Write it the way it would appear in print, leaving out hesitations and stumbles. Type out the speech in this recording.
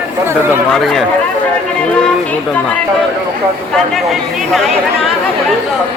கூட்டத்தை பாருங்க, கூட்டம் தான்.